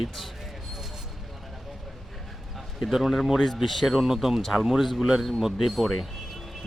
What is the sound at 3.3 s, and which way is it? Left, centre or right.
Speech, centre.